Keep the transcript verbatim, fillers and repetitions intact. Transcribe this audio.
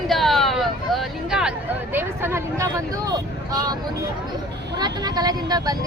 ಲಿಂಗ ಆ, ದೇವಸ್ಥಾನ ಲಿಂಗ ಬಂದು ಆ, ಮುನ್- ಪುರಾತನ ಕಾಲದಿಂದ ಬಂದಿದೆ.